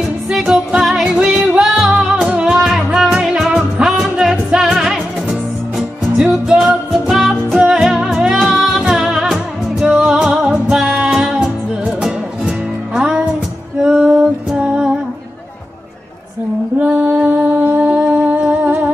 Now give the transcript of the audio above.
Say goodbye, we will 100 times to go to battle, and I go battle, I go back to black.